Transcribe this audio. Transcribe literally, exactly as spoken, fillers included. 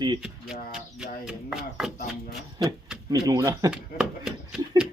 อย่าอย่าเห็นหน้าคนตำนะ ไม่ดูนะ